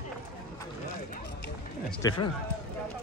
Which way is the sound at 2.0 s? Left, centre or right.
Centre.